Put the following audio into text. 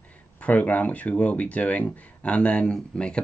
program, which we will be doing, and then make a